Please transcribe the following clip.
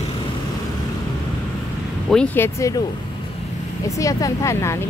文学之路也是要赞叹呐。你。